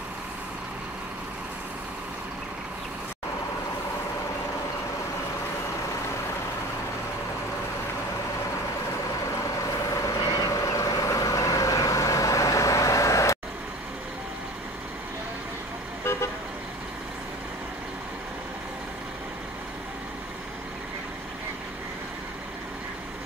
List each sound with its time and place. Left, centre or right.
10.0 s vehicle: left